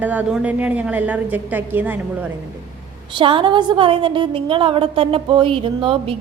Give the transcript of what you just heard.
അതുകൊണ്ട് തന്നെയാണ് ഞങ്ങളെല്ലാം റിജക്റ്റ് ആക്കിയെന്ന് അനുമോൾ പറയുന്നുണ്ട്. ഷാനവാസ് പറയുന്നുണ്ട്, നിങ്ങൾ അവിടെ തന്നെ പോയി ഇരുന്നോ, ബിഗ്